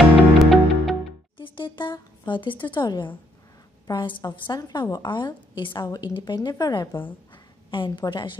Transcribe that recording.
This data for this tutorial. Price of sunflower oil is our independent variable and production.